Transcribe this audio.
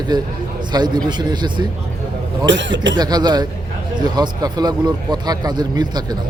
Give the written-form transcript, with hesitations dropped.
থেকে সাইদ এভিয়েশনে এসেছি। অনেক ক্ষেত্রেই দেখা যায় যে হজ কাফেলাগুলোর কথা কাজের মিল থাকে না।